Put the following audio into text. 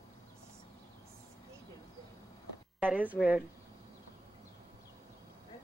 Ski-doo thing. That is weird.